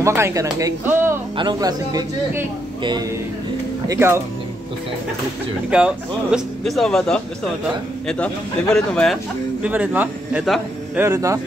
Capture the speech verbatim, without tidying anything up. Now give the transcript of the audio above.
Kumakain ka ng cake? Oo. Anong klaseng cake? Cake. Cake. Ikaw? Ikaw? Gusto, gusto mo ba to? Gusto mo to? Ito? Favorite mo ba yan? Favorite mo? Ito? Favorite mo?